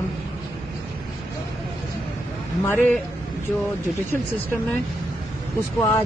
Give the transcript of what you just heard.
हमारे जो judicial system है उसको आज।